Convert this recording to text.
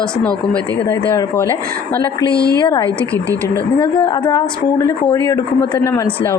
ദിവസം നോക്കുമ്പോഴത്തേക്ക് ഇതേപോലെ നല്ല ക്ലിയർ ആയിട്ട് കിട്ടിയിട്ടുണ്ട്. നിങ്ങൾക്ക് അത് ആ സ്പൂണിൽ കോരി എടുക്കുമ്പോൾ തന്നെ മനസ്സിലാവും.